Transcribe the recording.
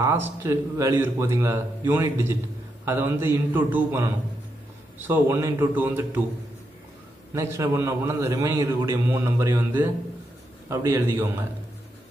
Last value இருக்குது பார்த்தீங்களா, unit digit, அதை வந்து இன்டூ 2 பண்ணணும். ஸோ 1 இன்டூ 2 வந்து 2. நெக்ஸ்ட் என்ன பண்ணணும் அப்படின்னா, அந்த ரிமைனிங் இருக்கக்கூடிய 3 நம்பரையும் வந்து அப்படியே எழுதிக்கோங்க.